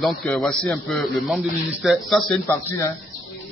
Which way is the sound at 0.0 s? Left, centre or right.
Centre.